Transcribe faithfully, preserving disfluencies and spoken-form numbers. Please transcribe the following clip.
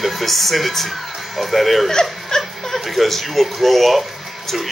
The vicinity of that area, because you will grow up to.